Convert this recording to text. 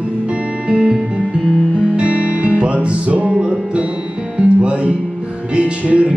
Под золотом твоих вечерних.